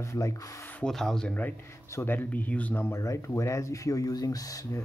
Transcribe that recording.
Like 4,000, right? So that will be huge number, right? Whereas if you're using